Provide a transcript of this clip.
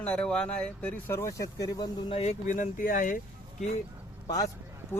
वाहन आहे. तरी सर्व शेतकरी बंधूंना एक विनंती आहे की पास.